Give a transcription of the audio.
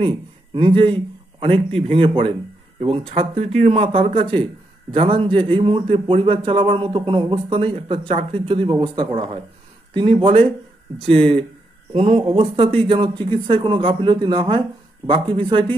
নিজেই অনেকটি ভেঙে পড়েন এবং ছাত্রীটির মা তার কাছে জানান যে এই মুহূর্তে পরিবার চালাবার মতো কোনো অবস্থা নেই, একটা চাকরির যদি ব্যবস্থা করা হয়। তিনি বলে যে কোনো অবস্থাতেই যেন চিকিৎসায় কোনো গাফিলতি না হয়, বাকি বিষয়টি।